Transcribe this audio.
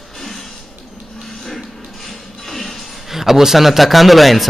Ah, boh, stanno attaccando Lorenzo.